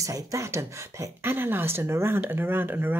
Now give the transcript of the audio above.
Say that, and they analyzed and around and around and around.